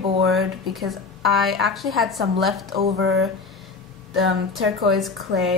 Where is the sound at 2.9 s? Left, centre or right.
Right.